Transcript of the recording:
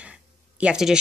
You have to just